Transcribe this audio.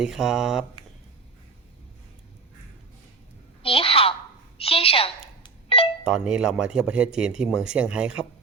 ดีครับ 您好，先生。 ตอนนี้เรามาเที่ยวประเทศจีนที่เมืองเซี่ยงไฮ้ครับ。